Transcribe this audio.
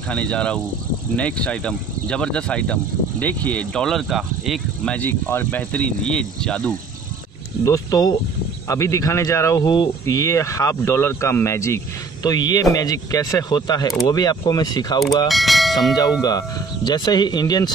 दिखाने जा रहा हूँ नेक्स्ट आइटम, ज़बरदस्त आइटम। देखिए डॉलर का एक मैजिक और बेहतरीन ये जादू। दोस्तों अभी दिखाने जा रहा हूँ ये हाफ डॉलर का मैजिक। तो ये मैजिक कैसे होता है वो भी आपको मैं सिखाऊंगा, समझाऊंगा। जैसे ही इंडियन।